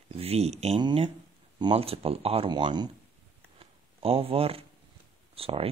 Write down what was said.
V in multiple R1 over, sorry.